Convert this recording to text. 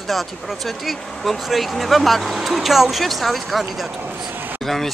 30% მომხრე იქნება თუ ჩაუშვებს თავის კანდიდატურას.